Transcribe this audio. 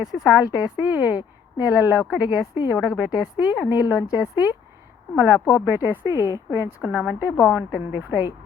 Salt వేసి నీళ్ళల్లో కడిగేసి ఉడకబెట్టేసి ఆ నీళ్ళు వంచేసి మళ్ళీ పోపు పెట్టేసి వేయించుకున్నామంటే బాగుంటుంది ఫ్రై.